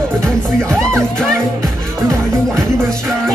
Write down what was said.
We come for you have a good time. We want you want your waistline.